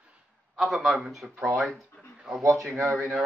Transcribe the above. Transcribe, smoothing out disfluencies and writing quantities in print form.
Other moments of pride are watching her in her